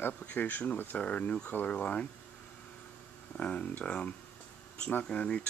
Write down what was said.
Application with our new color line, and it's not going to need